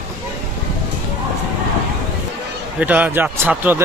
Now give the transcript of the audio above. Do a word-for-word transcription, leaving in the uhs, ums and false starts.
এটা যা ছাত্রদের।